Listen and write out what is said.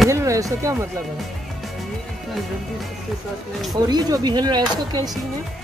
हिल रहा है, इसका क्या मतलब है? और ये जो अभी हिल रहा है इसका क्या सीन है?